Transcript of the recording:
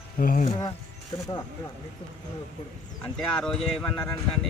అంటే ఆ రోజు ఏమన్నారంటే అండి,